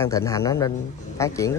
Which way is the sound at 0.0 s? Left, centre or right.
Centre.